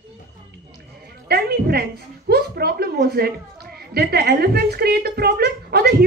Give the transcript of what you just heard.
Tell me, friends, whose problem was it? Did the elephants create the problem or the